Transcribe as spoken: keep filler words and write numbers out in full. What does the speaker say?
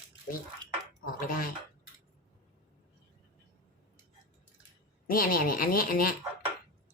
อุ๊ย ออกไม่ได้ เนี่ยเนี่ยเนี่ยอันเนี้ยอันเนี้ย